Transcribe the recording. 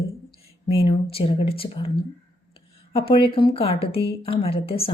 മീനു ചിറകടിച്ച് പറന്നു. അപ്പോഴേക്കും കാട്ടുതീ ആ മരത്തെ.